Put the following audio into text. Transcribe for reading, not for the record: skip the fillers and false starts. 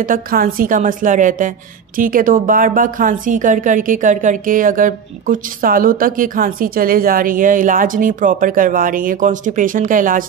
तक खांसी का मसला रहता है, ठीक है। तो बार बार खांसी कर कर के अगर कुछ सालों तक ये खांसी चले जा रही है, इलाज नहीं प्रॉपर करवा रही है, कॉन्स्टिपेशन का इलाज।